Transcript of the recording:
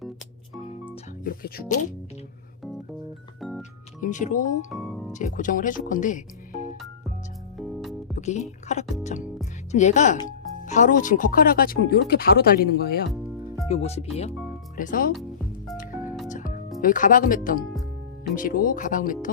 자, 이렇게 주고 임시로 이제 고정을 해줄 건데, 자, 여기 카라 끝점. 지금 얘가 바로 지금 겉카라가 지금 이렇게 바로 달리는 거예요. 이 모습이에요. 그래서 자, 여기 가박음했던, 임시로 가박음했던.